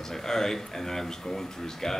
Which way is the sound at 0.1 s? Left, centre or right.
Centre.